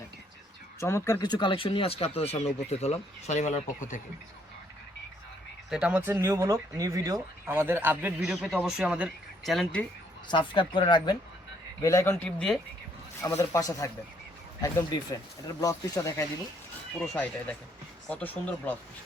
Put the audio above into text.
চমৎকার কিছু কালেকশন নিয়ে আজকে আপনাদের সামনে উপস্থিত হলাম শাড়িমেলার পক্ষ থেকে। তো এটা হচ্ছে new blog, new video. আমাদের আপডেট ভিডিও পেতে অবশ্যই আমাদের চ্যানেলটি সাবস্ক্রাইব করে রাখবেন, বেল আইকন টিপ দিয়ে আমাদের পাশে থাকবেন। একদম ডিফারেন্ট। এটার ব্লাউজ পিসটা দেখাই দিব, পুরো শাড়িটাই দেখেন কত সুন্দর ব্লাউজ পিস।